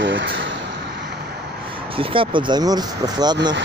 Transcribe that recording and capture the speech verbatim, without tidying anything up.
Вот. Слегка подзамерз, прохладно.